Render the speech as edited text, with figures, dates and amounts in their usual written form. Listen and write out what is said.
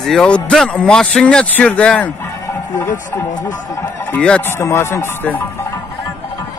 Ziyovuddin mashinga tushirdi. Tuyaga tushdi, mashina tushdi. Tuya tushdi, mashina tushdi.